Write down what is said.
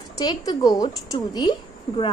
Take the goat to the ground.